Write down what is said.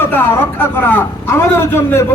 রক্ষা করা আমাদের জন্য।